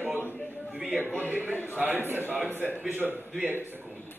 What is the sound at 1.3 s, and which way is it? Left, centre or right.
A man's voice, right.